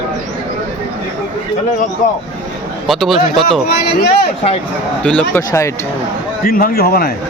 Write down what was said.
কত বলছেন? কত? 2 লক্ষ 60। তিন ভাঙ্গি হবে না।